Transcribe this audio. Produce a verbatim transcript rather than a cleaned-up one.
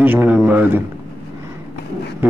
من المعادن.